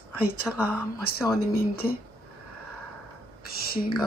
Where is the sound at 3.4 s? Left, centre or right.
Left.